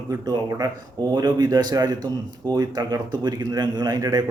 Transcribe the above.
കിട്ടും. അവിടെ ഓരോ വിദേശ രാജ്യത്തും പോയി തകർത്ത് പൊരിക്കുന്ന രംഗങ്ങൾ, അതിന്റെ ഇടയിൽ.